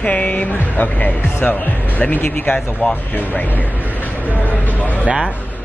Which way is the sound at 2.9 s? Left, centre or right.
Left.